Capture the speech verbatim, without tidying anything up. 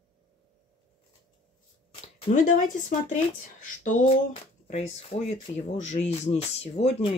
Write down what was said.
Ну и давайте смотреть, что происходит в его жизни сегодня.